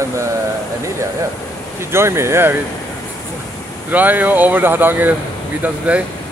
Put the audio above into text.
And Emilia, yeah. She joined me, yeah. We drive over the Hardangervidda today.